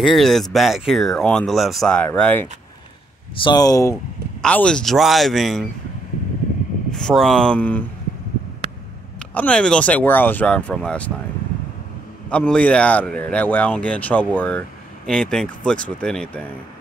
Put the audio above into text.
Here it is back here on the left side, right? So I was driving from, I'm not even going to say where I was driving from last night. I'm going to leave that out of there. That way I don't get in trouble or anything conflicts with anything.